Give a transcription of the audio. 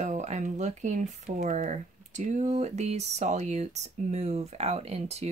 So I'm looking for, do these solutes move out into